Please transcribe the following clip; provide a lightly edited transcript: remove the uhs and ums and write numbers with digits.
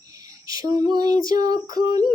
সময় যখন।